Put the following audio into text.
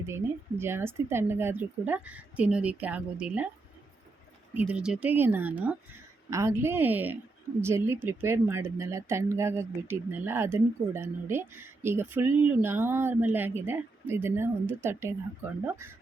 ಇದ್ದೀನಿ. ಜಾಸ್ತಿ ತಣ್ಣಗಾದರೂ ಕೂಡ ತಿನ್ನೋದಕ್ಕೆ ಆಗೋದಿಲ್ಲ. ಇದ್ರ ಜೊತೆಗೆ ನಾನು ಆಗಲೇ ಜೆಲ್ಲಿ ಪ್ರಿಪೇರ್ ಮಾಡಿದ್ನಲ್ಲ, ತಣ್ಣಗಾಗಕ್ಕೆ ಬಿಟ್ಟಿದ್ನಲ್ಲ, ಅದನ್ನು ಕೂಡ ನೋಡಿ ಈಗ ಫುಲ್ಲು ನಾರ್ಮಲ್ ಆಗಿದೆ. ಇದನ್ನು ಒಂದು ತಟ್ಟೆಗೆ ಹಾಕ್ಕೊಂಡು.